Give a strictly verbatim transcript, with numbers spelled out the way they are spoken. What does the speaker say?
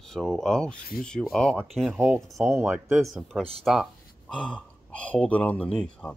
So, oh, excuse you. Oh, I can't hold the phone like this and press stop. Hold it underneath, huh?